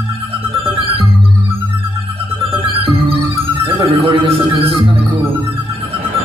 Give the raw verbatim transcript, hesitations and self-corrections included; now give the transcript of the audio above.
Is anybody recording this? Because this is kind of cool.